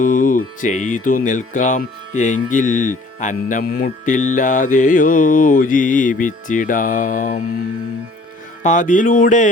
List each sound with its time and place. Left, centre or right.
0.0 s music: left
8.6 s music: left